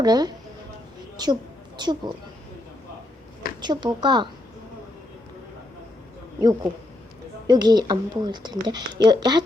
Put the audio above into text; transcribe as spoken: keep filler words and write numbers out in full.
튜, 튜브 튜브가 요거 여기 안 보일 텐데. 요,